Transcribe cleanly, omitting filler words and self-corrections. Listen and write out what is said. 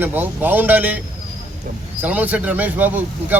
బాగుండాలి. చలమలశెట్టి రమేష్ బాబు ఇంకా.